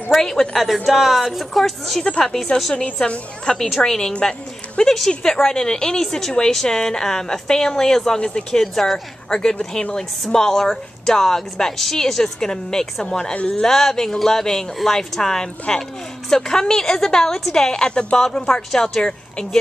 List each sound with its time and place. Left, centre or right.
0.2 s a woman's voice: centre
0.8 s speech: centre
1.6 s a woman's voice: centre
3.5 s speech: left
3.8 s a woman's voice: centre
17.7 s a woman's voice: left